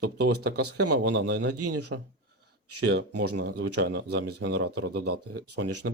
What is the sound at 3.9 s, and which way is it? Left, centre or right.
Speech, right.